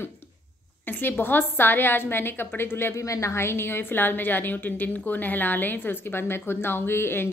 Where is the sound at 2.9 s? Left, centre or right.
Left.